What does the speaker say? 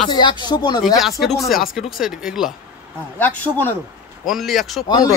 115। আজকে ঢুকছে, আজকে ঢুকছে এগুলা। হ্যাঁ, 115। অনলি 115।